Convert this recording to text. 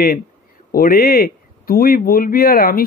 ওরে তুই বলবি আর আমি।